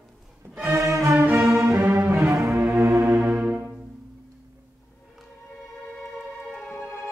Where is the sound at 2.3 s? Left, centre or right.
Right.